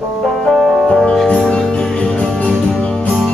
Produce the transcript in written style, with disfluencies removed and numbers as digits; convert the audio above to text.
(no speech)